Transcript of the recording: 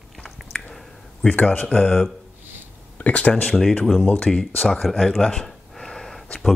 We've got an extension lead with a multi-socket outlet. It's plugged.